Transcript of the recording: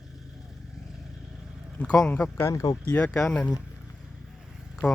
มันคล่องครับการเข้าเกียร์การอันนี้ คล่อ